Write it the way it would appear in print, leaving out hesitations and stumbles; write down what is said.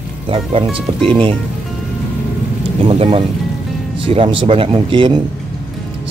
Lakukan seperti ini teman-teman, siram sebanyak mungkin.